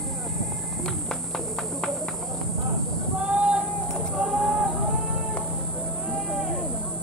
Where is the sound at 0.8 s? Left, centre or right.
Centre.